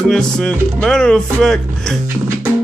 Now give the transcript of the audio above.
And matter of fact,